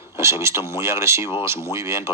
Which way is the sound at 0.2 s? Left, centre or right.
Right.